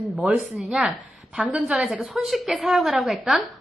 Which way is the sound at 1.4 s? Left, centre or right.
Right.